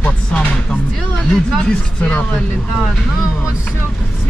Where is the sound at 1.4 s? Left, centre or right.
Centre.